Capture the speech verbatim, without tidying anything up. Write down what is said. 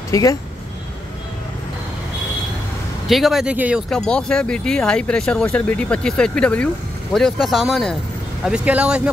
ठीक है ठीक है भाई, देखिए ये उसका बॉक्स है, B T high pressure washer B T पच्चीस सौ H P W, और ये उसका सामान है। अब इसके अलावा इसमें।